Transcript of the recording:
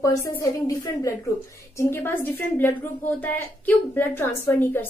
Person having different blood group, जिनके पास different blood group होता है, क्यों ब्लड ट्रांसफर नहीं कर।